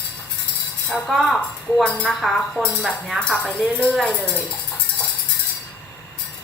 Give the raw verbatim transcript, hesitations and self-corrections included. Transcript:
แล้วก็กวนนะคะ คนแบบนี้ค่ะไปเรื่อยๆเลย